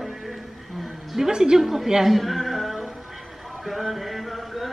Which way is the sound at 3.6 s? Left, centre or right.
Centre.